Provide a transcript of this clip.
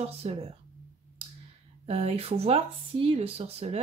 Sorceleur. Il faut voir si le sorceleur